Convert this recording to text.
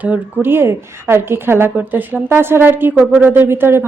কুড়িয়ে আর কি খেলা করতেছিলাম। তাছাড়া আর কি করবো, রোদের ভিতরে।